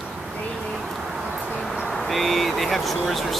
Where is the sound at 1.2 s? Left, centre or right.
Centre.